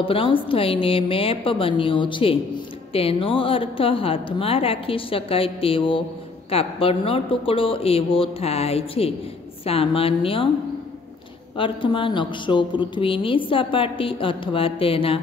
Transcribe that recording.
અપભ્રંશ થઈને મેપ બન્યો છે. તેનો અર્થ હાથમાં રાખી શકાય તેવો કાપડનો ટુકડો એવો થાય છે. સામાન્ય અર્થમાં નકશો પૃથ્વીની સપાટી અથવા તેના.